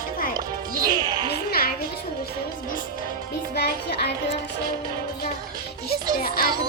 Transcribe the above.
Bizimle arkadaş olursanız biz belki arkadaşlarımıza işte arkadaş.